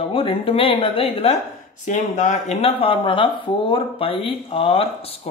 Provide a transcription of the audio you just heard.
ரெண்டுமே என்னது இதில் சேம் தான். என்ன ஃபார்முலானா 4 pi r square.